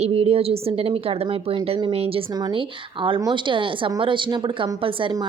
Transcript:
ఈ వీడియో చూస్తుంటేనే మీకు అర్థమైపోయి ఉంటుంది మేము ఏం చేసినామని. ఆల్మోస్ట్ సమ్మర్ వచ్చినప్పుడు కంపల్సరీ మా